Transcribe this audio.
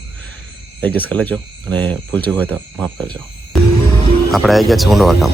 Adjust કરી લેજો અને ભૂલચૂક હોય તો માફ કરજો. આપણે આવી ગયા છે ઉંડવા ગામ.